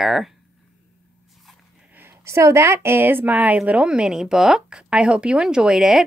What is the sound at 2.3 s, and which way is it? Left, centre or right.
Speech, right.